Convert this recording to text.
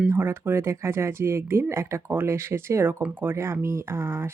হঠাৎ করে দেখা যায় যে একদিন একটা কল এসেছে এরকম করে আমি।